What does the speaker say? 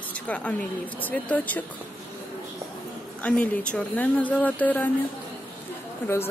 Амели в цветочек. Амели черная на золотой раме. Роза.